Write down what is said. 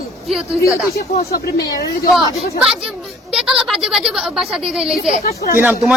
প্রিয়তোষ দাদা। বাজে বেতালা বাজে বাজে বাসা দিয়ে গেলেছে। কি নাম তোমার?